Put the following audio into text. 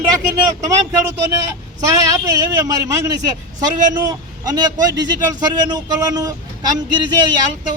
રાખીને તમામ ખેડૂતોને સહાય આપે એવી અમારી માંગણી છે. સર્વેનું અને કોઈ ડિજિટલ સર્વેનું કરવાનું કામગીરી છે એ હાલ.